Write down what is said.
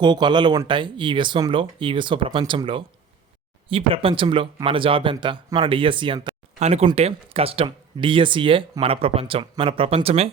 కోకొల్లలు ఉంటాయి ఈ విశ్వంలో, ఈ విశ్వ ప్రపంచంలో. ఈ ప్రపంచంలో మన జాబ్ ఎంత, మన డిఎస్సి ఎంత అనుకుంటే కష్టం. డిఎస్సియే మన ప్రపంచం, మన ప్రపంచమే.